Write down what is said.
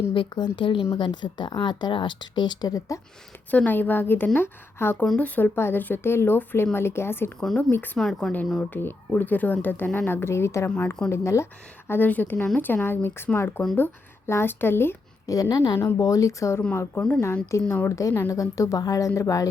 ತಿನ್ನಬೇಕು ಅಂಥೇಳಿ ನಿಮಗೆ ಅನಿಸುತ್ತೆ, ಆ ಥರ ಅಷ್ಟು ಟೇಸ್ಟ್ ಇರುತ್ತೆ. ಸೊ ನಾ ಇವಾಗ ಇದನ್ನು ಹಾಕ್ಕೊಂಡು ಸ್ವಲ್ಪ ಅದ್ರ ಜೊತೆ ಲೋ ಫ್ಲೇಮಲ್ಲಿ ಗ್ಯಾಸ್ ಇಟ್ಕೊಂಡು ಮಿಕ್ಸ್ ಮಾಡಿಕೊಂಡೆ ನೋಡಿರಿ. ಉಳಿದಿರುವಂಥದ್ದನ್ನು ನಾ ಗ್ರೇವಿ ಥರ ಮಾಡ್ಕೊಂಡಿದ್ನಲ್ಲ, ಅದ್ರ ಜೊತೆ ನಾನು ಚೆನ್ನಾಗಿ ಮಿಕ್ಸ್ ಮಾಡಿಕೊಂಡು ಲಾಸ್ಟಲ್ಲಿ ಇದನ್ನು ನಾನು ಬೌಲಿಗೆ ಸರ್ವ್ ಮಾಡಿಕೊಂಡು ನಾನು ತಿಂದು ನೋಡಿದೆ. ನನಗಂತೂ ಬಹಳ ಅಂದ್ರೆ ಭಾಳ.